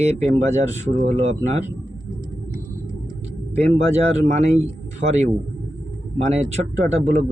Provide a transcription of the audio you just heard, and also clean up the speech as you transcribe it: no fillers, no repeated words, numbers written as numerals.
প্রেমবাজার শুরু হলো আপনার। প্রেমবাজার মানেই ফর you, মানে ছোট্ট একটা ব্লক।